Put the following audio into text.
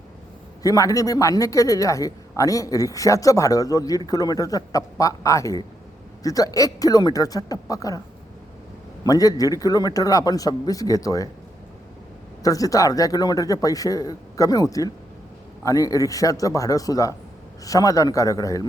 ही मागणी मी मान्य केलेली आहे. आणि रिक्षाचं भाडं जो 1.5 किलोमीटरचा टप्पा आहे तिथं 1 किलोमीटरचा टप्पा करा. म्हणजे 1.5 किलोमीटरला आपण 26 घेतो आहे, तर तिथं अर्ध्या किलोमीटरचे पैसे कमी होतील आणि रिक्षाचं भाडंसुद्धा समाधानकारक राहील.